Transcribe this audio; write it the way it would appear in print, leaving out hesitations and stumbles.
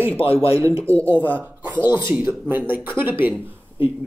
By Weyland or of a quality that meant they could have been